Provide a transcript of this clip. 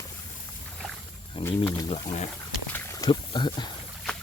ทางนี้มีหนึ่งหลังนะ ฮึบเอ้อ